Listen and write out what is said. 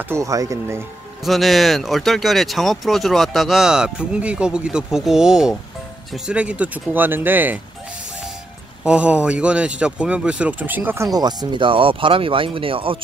놔두고 가야겠네. 우선은 얼떨결에 장어 풀어주러 왔다가 붉은귀 거북이도 보고 지금 쓰레기도 줍고 가는데, 어허, 이거는 진짜 보면 볼수록 좀 심각한 것 같습니다. 바람이 많이 부네요.